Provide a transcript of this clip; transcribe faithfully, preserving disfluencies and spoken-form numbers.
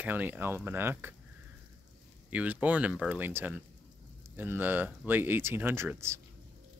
County Almanac, he was born in Burlington in the late eighteen hundreds.